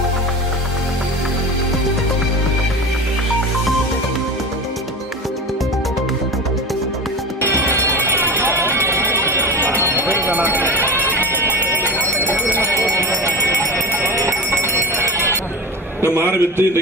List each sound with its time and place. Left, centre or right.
7.4 s music: right
10.4 s a sound: right
11.3 s clip-clop: right
12.7 s fire alarm: right
14.6 s bell: right
16.3 s a man's voice: left